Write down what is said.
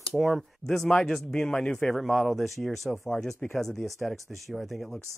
Form. This might just be my new favorite model this year so far, just because of the aesthetics of the shoe. I think it looks